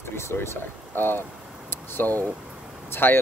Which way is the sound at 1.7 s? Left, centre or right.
Left.